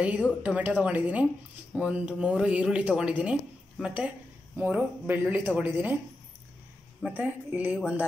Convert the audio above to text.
5 tomato ತೊಗೊಂಡಿದ್ದೀನಿ, ಒಂದು 3 ಈರುಳ್ಳಿ ತೊಗೊಂಡಿದ್ದೀನಿ, ಮತ್ತು 3 ಬೆಳ್ಳುಳ್ಳಿ ತೊಗೊಂಡಿದ್ದೀನಿ, ಮತ್ತು ಇಲ್ಲಿ ಒಂದು